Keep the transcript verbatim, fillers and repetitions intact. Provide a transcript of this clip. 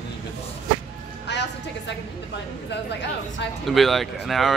I also took a second to hit the button because I was like, oh, I have to It'll be like an hour.